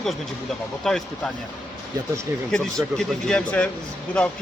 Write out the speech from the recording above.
Grzegorz będzie budował, bo to jest pytanie. Ja też nie wiem, co Grzegorz będzie Kiedyś widziałem, że budował. zbudował.